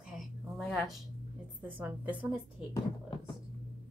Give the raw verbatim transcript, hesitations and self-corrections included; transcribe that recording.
Okay, oh my gosh, it's this one. This one is taped closed.